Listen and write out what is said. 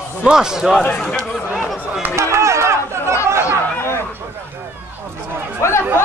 Nossa senhora!